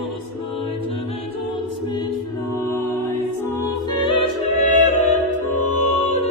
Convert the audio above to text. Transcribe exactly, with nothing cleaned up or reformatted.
Leitet uns mit Fleiß auf der schweren.